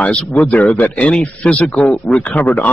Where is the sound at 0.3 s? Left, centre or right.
Left.